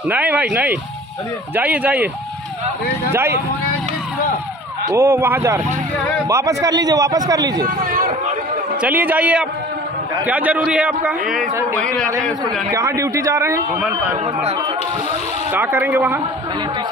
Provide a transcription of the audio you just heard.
नहीं भाई नहीं, जाइए जाइए जाइए, वो वहाँ जा रहे हैं, वापस कर लीजिए, वापस कर लीजिए, चलिए जाइए आप। क्या जरूरी है आपका? कहाँ ड्यूटी जा रहे हैं? क्या करेंगे वहाँ?